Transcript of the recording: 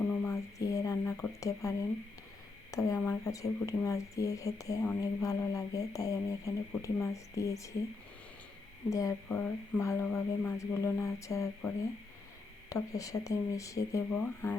কোনো মাছ দিয়ে রান্না করতে পারেন, তবে আমার কাছে পুঁটি মাছ দিয়ে খেতে অনেক ভালো লাগে, তাই আমি এখানে পুঁটি মাছ দিয়েছি। দেওয়ার পর ভালোভাবে মাছগুলো নাড়াচাড়া করে টকের সাথে মিশিয়ে দেব। আর